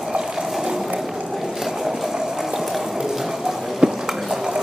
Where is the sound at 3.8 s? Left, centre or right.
Right.